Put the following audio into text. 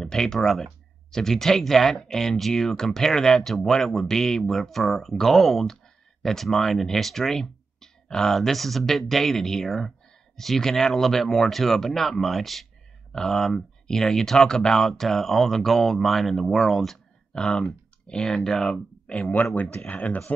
The paper of it. So if you take that and you compare that to what it would be for gold that's mined in history, this is a bit dated here, so you can add a little bit more to it, but not much. You know, you talk about all the gold mined in the world, and what it would in the